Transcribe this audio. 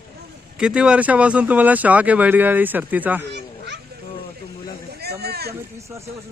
किती वर्षापासून तुम्हाला शौक आहे बैलगाडी शर्तीचा? कमीत कमी 30 वर्षापासून.